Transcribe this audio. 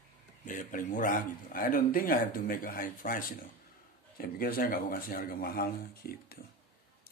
Biaya paling murah gitu. I don't think I have to make a high price. Saya pikir saya nggak mau kasih harga mahal gitu.